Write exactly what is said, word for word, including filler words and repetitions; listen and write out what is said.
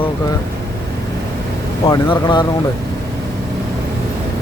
ഒക്കെ പണി നടക്കണ കാരണം കൊണ്ട്.